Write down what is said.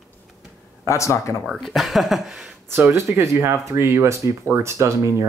That's not going to work. So just because you have 3 USB ports doesn't mean you're